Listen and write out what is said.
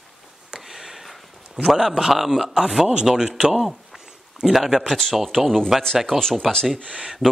Voilà, Abraham avance dans le temps, il arrive à près de 100 ans, donc 25 ans sont passés. Donc